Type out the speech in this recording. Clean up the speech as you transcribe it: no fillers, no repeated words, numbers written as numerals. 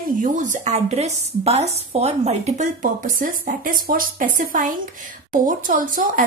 Use address bus for multiple purposes, that is for specifying ports also.